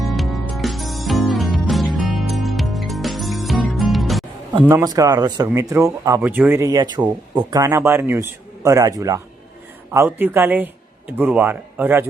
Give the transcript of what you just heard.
નમસ્કાર દર્શક મિત્રો, આપ જોઈ રહ્યા છો કાનાબાર ન્યૂઝ રાજુલા. આવતીકાલે ગુરુવાર રાજુલા.